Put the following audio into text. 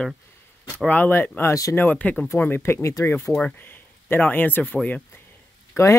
Or I'll let Shanoa pick them for me. Pick me 3 or 4 that I'll answer for you. Go ahead.